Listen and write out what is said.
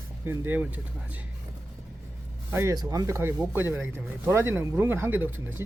이건 네 번째 도라지. 바위에서 완벽하게 못 꺼집어야 하기 때문에 도라지는 무른 건 한 개도 없습니다.